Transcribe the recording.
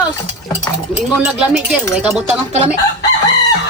Ingon naglami, Jer, way kabutang ang kalami.